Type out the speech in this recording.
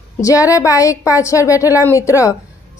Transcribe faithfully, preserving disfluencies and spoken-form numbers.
જ્યારે બાઇક પાછળ બેઠેલા મિત્ર.